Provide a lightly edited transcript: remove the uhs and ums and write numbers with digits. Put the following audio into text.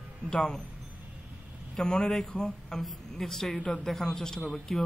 Down. এটা মনে রেখো, আমি নেক্সট এটা দেখানোর চেষ্টা করবো কীভাবে।